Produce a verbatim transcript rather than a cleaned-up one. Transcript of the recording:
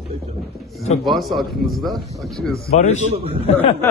Sizin varsa aklınızda açığız. Barış.